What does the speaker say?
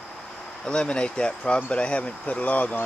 eliminate that problem, but I haven't put a log on.